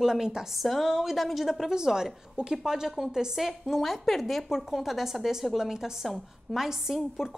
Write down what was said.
Regulamentação e da medida provisória. O que pode acontecer não é perder por conta dessa desregulamentação, mas sim por